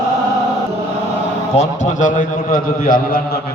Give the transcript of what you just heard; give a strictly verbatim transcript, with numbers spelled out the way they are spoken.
কণ্ঠ জ্বালাই কোটা যদি আল্লাহর নামে।